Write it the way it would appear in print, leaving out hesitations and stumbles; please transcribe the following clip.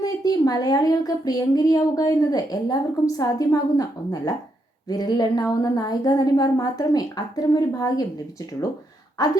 എത്തി മലയാളികൾക്ക് പ്രിയങ്കരിയാവുക എന്നത് എല്ലാവർക്കും സാധ്യമാകുന്ന ഒന്നല്ല. വിരലിലെണ്ണാവുന്ന നായിക നടിമാർ മാത്രമേ അത്തരമൊരു ഭാഗ്യം ലഭിച്ചിട്ടുള്ളൂ. അത്.